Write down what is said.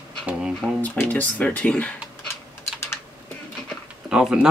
Let's play disc 13. Dolphin,